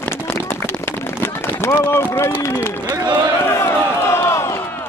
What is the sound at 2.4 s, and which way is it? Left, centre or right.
Speech, left.